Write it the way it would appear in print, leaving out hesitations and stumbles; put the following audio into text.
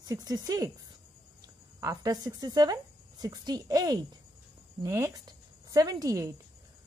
66. After 67, 68. Next 78.